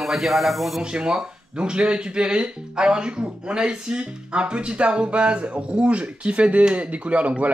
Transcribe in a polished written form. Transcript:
On va dire à l'abandon chez moi. Donc je l'ai récupéré. Alors du coup, on a ici un petit arrobase rouge qui fait des couleurs. Donc voilà.